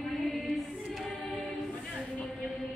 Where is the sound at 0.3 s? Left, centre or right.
Centre.